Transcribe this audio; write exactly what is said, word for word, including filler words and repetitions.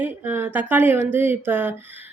தக்காளியை வந்து இப்போ.